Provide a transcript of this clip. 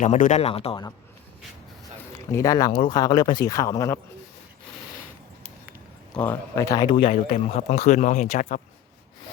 ดี๋ยวมาดูด้านหลังกันต่อนะครับ อันนี้ด้านหลังลูกค้าก็เลือกเป็นสีขาวเหมือนกันครับ ก็ไฟท้ายดูใหญ่ดูเต็มครับกลางคืนมองเห็นชัดครับ